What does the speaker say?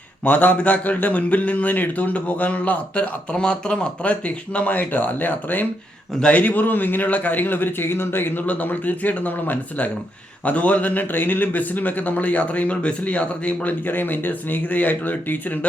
മാതാപിതാക്കളുടെ മുൻപിൽ നിന്ന് തന്നെ എടുത്തുകൊണ്ട് പോകാനുള്ള അത്രമാത്രം അത്ര തീക്ഷ്ണമായിട്ട് അല്ലെ അത്രയും ധൈര്യപൂർവ്വം ഇങ്ങനെയുള്ള കാര്യങ്ങൾ ഇവർ ചെയ്യുന്നുണ്ട് എന്നുള്ളത് നമ്മൾ തീർച്ചയായിട്ടും നമ്മൾ മനസ്സിലാക്കണം. അതുപോലെ തന്നെ ട്രെയിനിലും ബസ്സിലുമൊക്കെ നമ്മൾ യാത്ര ചെയ്യുമ്പോൾ, ബസ്സിൽ യാത്ര ചെയ്യുമ്പോൾ എനിക്കറിയാം, എന്റെ സ്നേഹിതയായിട്ടുള്ള ഒരു ടീച്ചറുണ്ട്.